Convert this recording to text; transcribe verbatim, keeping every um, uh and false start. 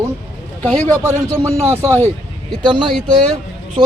काही व्यापाऱ्यांचं म्हणणं असं आहे की त्यांना इथे.